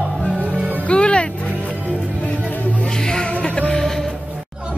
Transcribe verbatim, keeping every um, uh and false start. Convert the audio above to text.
Kuuled?